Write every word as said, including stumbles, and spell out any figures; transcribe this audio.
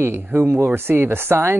Whom will receive a signed.